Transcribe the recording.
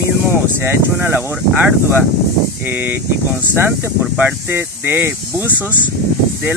Mismo se ha hecho una labor ardua y constante por parte de buzos de